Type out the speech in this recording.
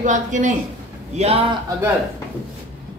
बात की नहीं? या अगर।